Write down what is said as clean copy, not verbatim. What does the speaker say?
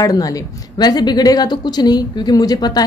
ना ले। वैसे बिगड़ेगा तो कुछ नहीं, क्योंकि मुझे पता।